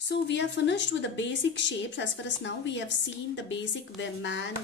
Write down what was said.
So we are finished with the basic shapes. As far as now we have seen the basic man,